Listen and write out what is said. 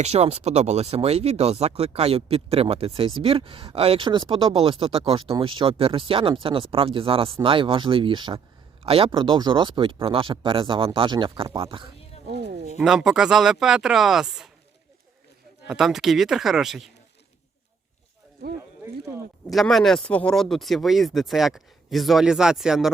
Якщо вам сподобалося моє відео, закликаю підтримати цей збір. А якщо не сподобалось, то також, тому що опір росіянам — це насправді зараз найважливіше. А я продовжу розповідь про наше перезавантаження в Карпатах. Нам показали Петрос! А там такий вітер хороший. Для мене свого роду ці виїзди — це як візуалізація.